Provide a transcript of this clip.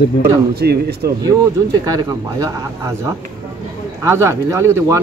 यो जुन चाहिँ कार्यक्रम भयो आज हामीले अलिकति वान।